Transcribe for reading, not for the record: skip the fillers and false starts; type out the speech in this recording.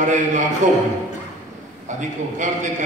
La copii. Adică o carte care